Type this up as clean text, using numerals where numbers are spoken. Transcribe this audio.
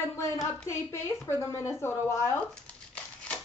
Lynn update base for the Minnesota Wild.